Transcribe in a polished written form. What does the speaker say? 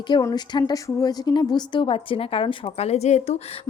অনুষ্ঠানটা শুরু হয়েছে কিনা বুঝতেও পারছি না, কারণ সকালে যেহেতু।